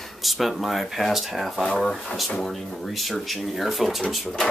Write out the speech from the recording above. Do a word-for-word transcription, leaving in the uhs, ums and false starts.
Spent my past half hour this morning researching air filters for the car.